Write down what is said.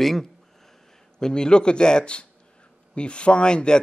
When we look at that, we find that